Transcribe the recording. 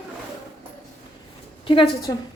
ঠিক আছে, চল।